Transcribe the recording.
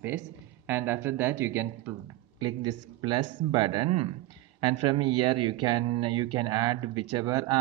Space, and after that you can click this plus button, and from here you can add whichever